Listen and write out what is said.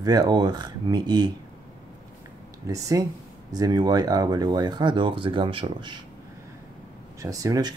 והאורך מ-E ל-C זה מ-Y4 ל-Y1, האורך זה גם 3. עכשיו שים לב.